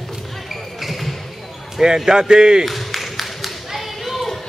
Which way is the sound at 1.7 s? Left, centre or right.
Centre.